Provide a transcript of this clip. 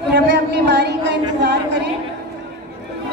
कृपया अपनी बारी का इंतजार करें।